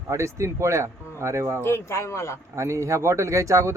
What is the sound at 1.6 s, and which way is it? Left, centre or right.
Speech, left.